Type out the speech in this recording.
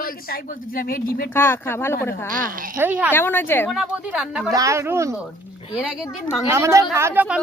তাই বলতেছিলাম এই ডিমের। খা খা, ভালো করে খা। আহা। কেমন হয়েছে? বৌদি রান্না করে দারুণ। এর আগের দিন মাংস আমাদের খাওয়া দাওয়া।